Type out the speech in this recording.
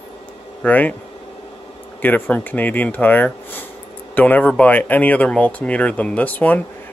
Right? Get it from Canadian Tire. Don't ever buy any other multimeter than this one.